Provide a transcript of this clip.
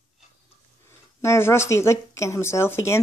There's Rusty licking himself again.